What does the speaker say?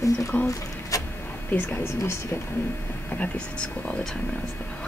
Things are called. These guys used to get them. I got these at school all the time when I was little.